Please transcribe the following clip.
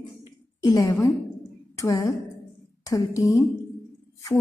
11, 12, 13,